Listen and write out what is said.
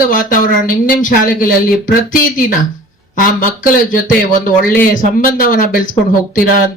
ವಾತಾವರಣ ನಿಮ್ ನಿಮ್ ಶಾಲೆಗಳಲ್ಲಿ ಪ್ರತಿದಿನ ಆ ಮಕ್ಕಳ ಜೊತೆ ಒಂದು ಒಳ್ಳೆಯ ಸಂಬಂಧವನ್ನ ಬೆಳೆಸ್ಕೊಂಡು ಹೋಗ್ತೀರಾ.